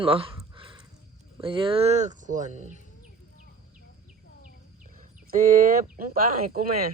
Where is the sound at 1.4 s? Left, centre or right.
Centre.